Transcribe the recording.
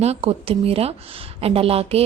కొత్తిమీర అండ్ అలాగే.